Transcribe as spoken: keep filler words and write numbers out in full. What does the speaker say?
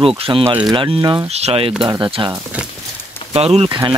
रोगसँग लड्न सहयोग गर्दछ। तरुल खाना।